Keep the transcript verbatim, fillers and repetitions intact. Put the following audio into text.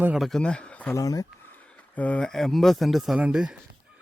കിടക്കുന്ന സ്ഥലമാണ്. എൺപത് സെൻറ്റ് സ്ഥലമുണ്ട്.